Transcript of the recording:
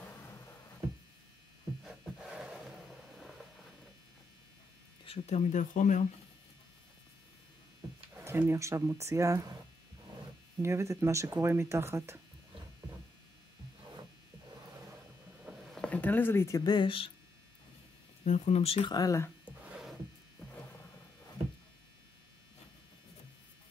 יש יותר מדי חומר, כי אני עכשיו מוציאה. אני אוהבת את מה שקורה מתחת. אני אתן לזה להתייבש, ואנחנו נמשיך הלאה.